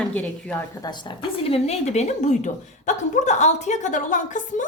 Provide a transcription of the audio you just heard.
Gerekiyor arkadaşlar. Dizilimim neydi benim? Buydu. Bakın burada 6'ya kadar olan kısmı.